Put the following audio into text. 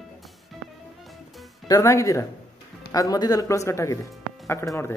Turn ಆಗಿದ್ದೀರಾ? ಅದು ಮಧ್ಯದಲ್ಲಿ ಕ್ಲೋಸ್ ಕಟ್ ಆಗಿದೆ, ಆ ಕಡೆ ನೋಡಿದೆ.